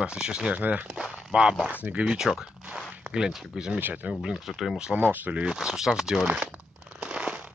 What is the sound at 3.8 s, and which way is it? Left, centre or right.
Speech, right.